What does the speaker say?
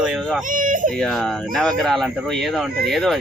ఏదో ఇక నవగ్రహాలు అంటారు, ఏదో అంటారు, ఏదో.